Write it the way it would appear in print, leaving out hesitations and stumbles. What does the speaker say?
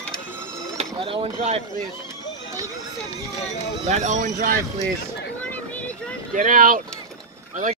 Let Owen drive, please. Let Owen drive, please. Get out. I like.